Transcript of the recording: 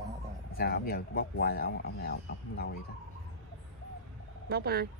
Sao ổng giờ bóc hoài ông này ông không lâu vậy ta? Bóc ai?